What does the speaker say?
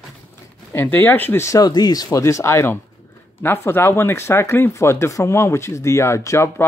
And they actually sell these for this item. Not for that one exactly, for a different one, which is the Jump.